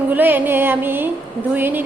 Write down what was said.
গুলো এনে আমি ধুয়ে নিলাম।